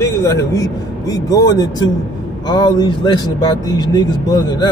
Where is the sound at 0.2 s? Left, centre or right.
Centre.